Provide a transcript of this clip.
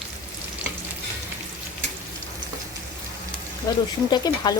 এবার রসুনটাকে ভালো